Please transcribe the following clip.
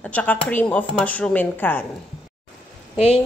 At saka cream of mushroom in can. Ngayon